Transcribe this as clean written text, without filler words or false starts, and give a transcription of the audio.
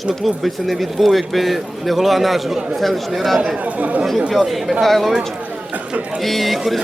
Клуб би це не відбув, якби не голова нашої селищної ради Жук Йосип Михайлович. І